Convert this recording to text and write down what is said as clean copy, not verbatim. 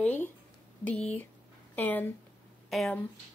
A, D, N, M.